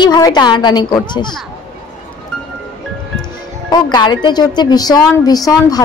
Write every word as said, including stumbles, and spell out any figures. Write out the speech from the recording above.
কিভাবে টানাটানি করছিস। ও গাড়িতে চড়তে ভীষণ ভীষণ ভালো।